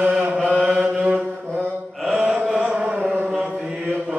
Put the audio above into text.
أحد أبر في.